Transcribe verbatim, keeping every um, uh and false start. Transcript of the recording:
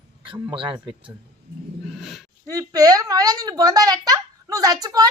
కమ్మగా అనిపిస్తుంది. నీ పేరు మాయ, నిన్ను బొంద పెట్ట, నువ్వు చచ్చిపో.